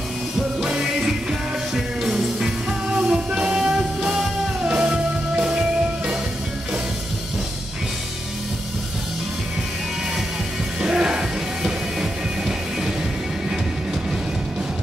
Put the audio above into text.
Put crazy cashews on the dance floor. Yeah!